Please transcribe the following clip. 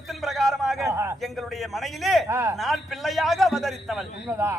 பிரகாரமாக எங்களுடைய மனையிலே நான் பிள்ளையாக அவதரித்தவள். உண்மைதான்.